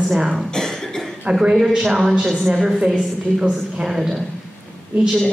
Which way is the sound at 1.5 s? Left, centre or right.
Centre.